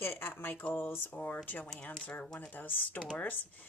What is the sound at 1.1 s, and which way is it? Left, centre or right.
Speech, left.